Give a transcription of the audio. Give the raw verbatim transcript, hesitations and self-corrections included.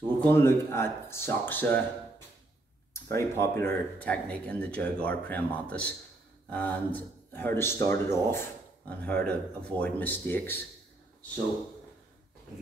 So we're going to look at Saksa, very popular technique in the Jogar praying mantis, and how to start it off and how to avoid mistakes. So